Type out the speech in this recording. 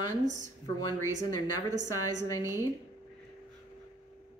Ones for one reason, they're never the size that I need.